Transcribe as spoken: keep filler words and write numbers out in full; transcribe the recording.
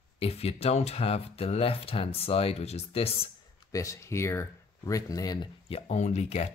If you don't have the left-hand side, which is this bit here, written in, you only get